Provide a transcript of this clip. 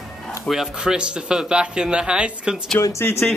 We have Christopher back in the house, come to join TT